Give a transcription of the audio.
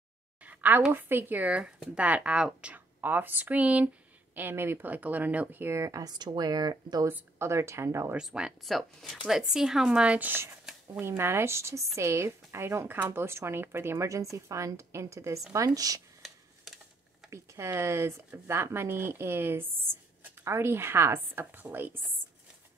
I will figure that out off screen and maybe put like a little note here as to where those other $10 went. So let's see how much we managed to save. I don't count those 20 for the emergency fund into this bunch because that money is already has a place.